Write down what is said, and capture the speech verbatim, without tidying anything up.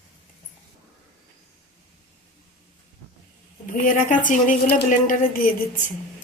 ধুয়ে রাখা চিংড়িগুলো ব্লেন্ডারে দিয়ে দিচ্ছি।